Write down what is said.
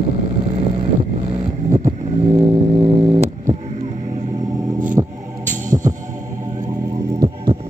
(no speech)